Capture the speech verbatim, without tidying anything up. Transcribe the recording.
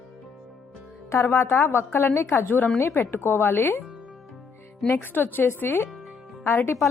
తర్వాత వక్కలని ఖర్జూరంని పెట్టుకోవాలి. నెక్స్ట్ వచ్చేసి అరటి.